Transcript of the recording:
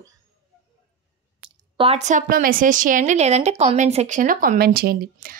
వాట్సాప్లో మెసేజ్ చేయండి, లేదంటే కామెంట్ సెక్షన్లో కామెంట్ చేయండి.